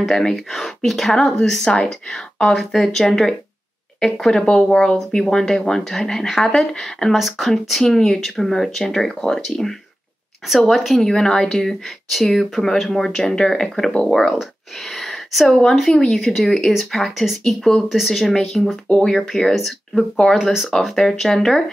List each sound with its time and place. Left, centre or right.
0.1 s speech: centre
7.2 s speech: centre
7.8 s speech: centre
11.1 s speech: centre
15.0 s a sound: centre
16.1 s speech: centre
18.9 s speech: centre
19.1 s speech: centre
20.0 s speech: centre